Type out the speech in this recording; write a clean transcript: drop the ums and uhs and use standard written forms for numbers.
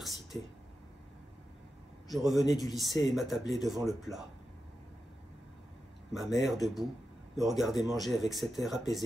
Je revenais du lycée et m'attablais devant le plat. Ma mère, debout, me regardait manger avec cet air apaisé.